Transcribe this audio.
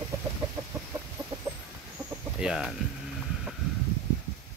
Ayan.